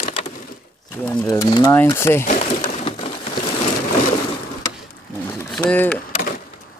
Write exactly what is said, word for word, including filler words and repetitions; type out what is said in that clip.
three hundred ninety, ninety-two.